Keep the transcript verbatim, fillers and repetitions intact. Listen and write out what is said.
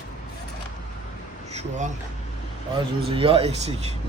Şu an aracımızın yağ eksik.